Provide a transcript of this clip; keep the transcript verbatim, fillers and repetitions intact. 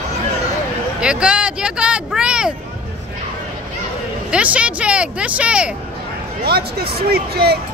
You're good, you're good, breathe. Дыши, Джейк, дыши. Watch the sweep, Jake.